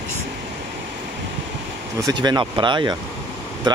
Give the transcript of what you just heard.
Se você estiver na praia,